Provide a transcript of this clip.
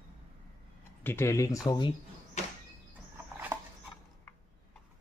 Detailings होगी।